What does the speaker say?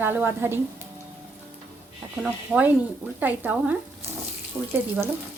আলো আধারি এখনো হয়নি, উল্টাই তাও, হ্যাঁ উল্টে দিই বলো।